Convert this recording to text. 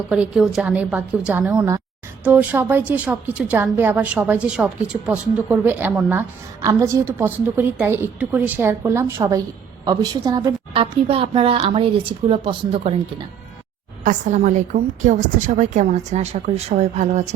করে, কেউ জানে বা কেউ জানেও না। তো সবাই যে সব কিছু জানবে আবার সবাই যে সব কিছু পছন্দ করবে এমন না। আমরা যেহেতু পছন্দ করি তাই একটু করে শেয়ার করলাম। সবাই অবশ্যই জানাবেন আপনি বা আপনারা আমার এই রেসিপিগুলো পছন্দ করেন কিনা। আসসালামু আলাইকুম, কি অবস্থা, সবাই কেমন আছেন? আশা করি সবাই ভালো আছেন।